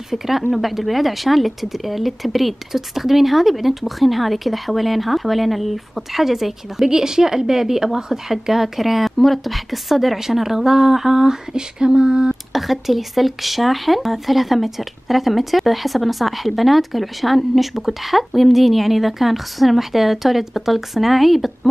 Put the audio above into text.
الفكرة انه بعد الولادة عشان للتبريد، تستخدمين هذه بعدين تبخين هذه كذا حوالينها، حوالين الفوط، حاجة زي كذا. بقي أشياء البيبي، أبغى اخذ حقه كريم مرطب حق الصدر عشان الرضاعة. إيش كمان؟ أخذت لي سلك شاحن 3 متر، 3 متر بحسب نصائح البنات، قالوا عشان نشبكه تحت ويمديني، يعني إذا كان خصوصا الوحدة تولد بطلق صناعي.